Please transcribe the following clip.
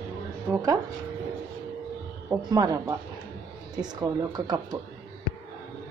ఒక ఉప్మా రవ్వ తీసుకోవాలి, ఒక కప్పు.